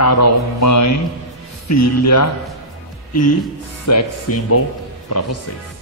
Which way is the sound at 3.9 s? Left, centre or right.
Left.